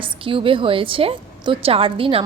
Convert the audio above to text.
কিউবে হয়েছে। তো 4 দিন।